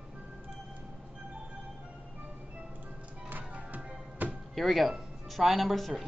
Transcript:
Here we go. Try number 3.